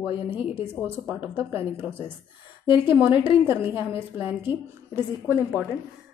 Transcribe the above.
हुआ या नहीं, it is also part of the planning process. यानी कि मॉनिटरिंग करनी है हमें इस प्लान की, it is equal important.